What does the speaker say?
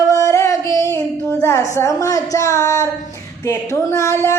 घेईन तुझा समाचार. तेथून आल्या.